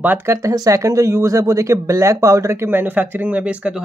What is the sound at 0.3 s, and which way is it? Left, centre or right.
Speech, right.